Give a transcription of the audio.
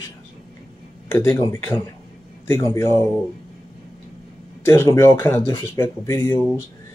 Because they're going to be coming. They're going to be all, there's going to be all kinds of disrespectful videos.